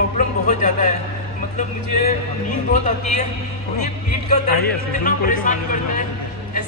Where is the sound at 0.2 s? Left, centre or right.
Left.